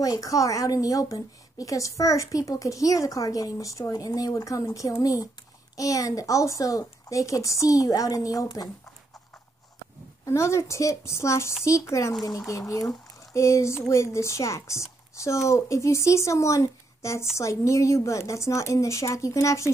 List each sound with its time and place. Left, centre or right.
0.0 s a woman's voice: left
10.2 s speech: left